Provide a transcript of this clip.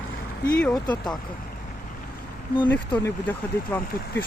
І от отак от. Ну, ніхто не буде ходити вам тут.